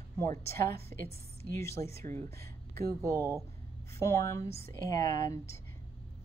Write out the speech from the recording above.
More tough. It's usually through Google Forms and